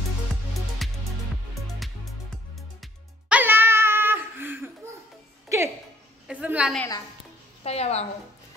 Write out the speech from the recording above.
¡Hola! ¿Qué? Esa es la nena. Está ahí abajo.